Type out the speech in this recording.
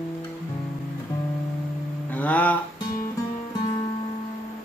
Đó.